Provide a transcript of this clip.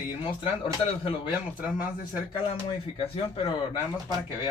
Seguir mostrando. Ahorita se los voy a mostrar más de cerca la modificación, pero nada más para que vean.